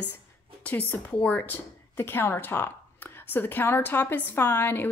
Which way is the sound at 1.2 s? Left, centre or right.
Left.